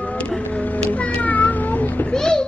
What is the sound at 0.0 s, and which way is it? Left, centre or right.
Music, left.